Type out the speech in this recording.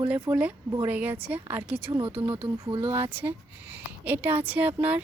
ফুলে ফুলে ভরে গেছে, আর কিছু নতুন নতুন ফুলও আছে। এটা আছে আপনার।